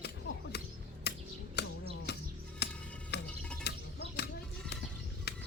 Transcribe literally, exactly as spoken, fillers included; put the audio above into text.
진짜 어려워.